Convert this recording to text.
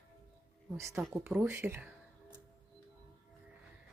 Ось так у профіль.